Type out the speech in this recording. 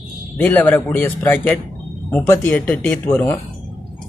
வீலில் வரக்கூடிய sprocket 38 teeth வரும்.